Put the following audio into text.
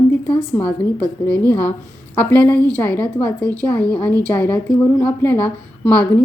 संबंधितास मागणी पत्र लिहा. आपल्याला ही जाहिरात वाचायची आहे आणि जाहिरातीवरून आपल्याला मागणी.